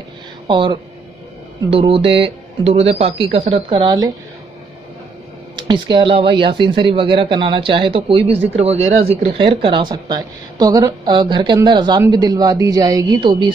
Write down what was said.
और दुरूद पाक की कसरत करा ले। इसके अलावा यासीन शरीफ वगैरह कराना चाहे तो कोई भी ज़िक्र वगैरह, ज़िक्र खैर करा सकता है। तो अगर घर के अंदर अज़ान भी दिलवा दी जाएगी तो भी।